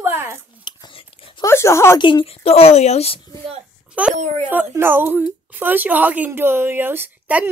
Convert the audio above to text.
First you're hogging the Oreos. We got Oreos. No, first you're hogging the Oreos, then.